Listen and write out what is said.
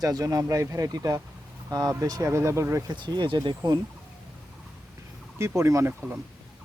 যার জন্য আমরা এই ভ্যারাইটিটা বেশি অ্যাভেলেবল রেখেছি। এই যে দেখুন কি পরিমাণে ফলন।